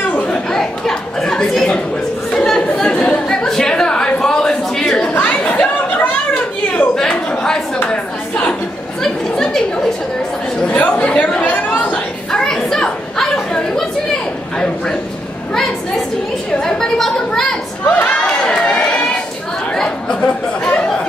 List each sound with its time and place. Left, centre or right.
0.0 s a sound: centre
0.5 s chatter: centre
5.1 s chatter: left
6.8 s a sound: centre
9.0 s chatter: centre
10.6 s chatter: centre
16.5 s a sound: centre
17.8 s crowd: left
18.1 s run: centre
19.7 s chatter: centre